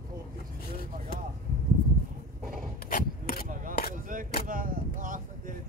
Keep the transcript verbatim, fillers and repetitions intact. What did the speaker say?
Oh, this is doing my gas. Doing my gas.